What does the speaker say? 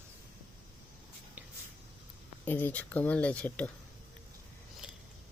ఇది చుక్కమల్లె చెట్టు.